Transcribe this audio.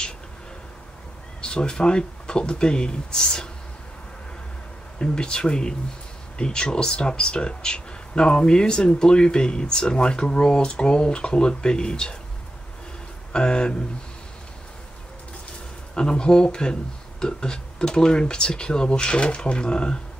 So if I put the beads in between each little stab stitch. Now I'm using blue beads and like a rose gold coloured bead. And I'm hoping that the blue in particular will show up on there.